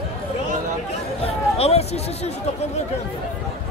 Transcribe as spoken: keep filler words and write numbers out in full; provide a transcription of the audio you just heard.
Ah ouais, si, si, si, je t'en prendrai quand même.